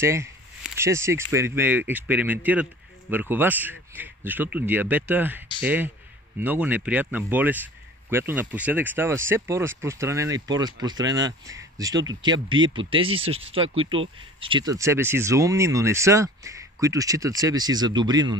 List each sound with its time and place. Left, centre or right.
0.0 s speech: centre